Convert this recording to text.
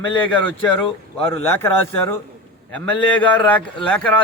MLA గారు వచ్చారు, వారు లేఖ రాశారు. ఎమ్మెల్యే గారు లేఖ.